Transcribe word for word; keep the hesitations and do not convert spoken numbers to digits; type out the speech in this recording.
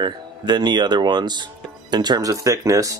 Than the other ones in terms of thickness.